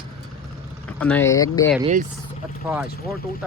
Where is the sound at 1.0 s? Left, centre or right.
Centre.